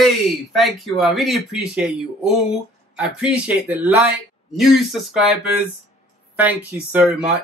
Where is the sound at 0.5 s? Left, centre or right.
Centre.